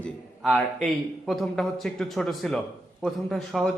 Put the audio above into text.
আর এই প্রথমটা হচ্ছে একটু ছোট ছিল, প্রথমটা সহজ।